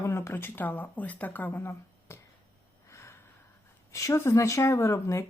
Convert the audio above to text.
Правильно прочитала, ось така вона. Що зазначає виробник?